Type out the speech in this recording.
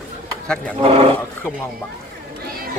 Xác nhận là phở không ngon bằng.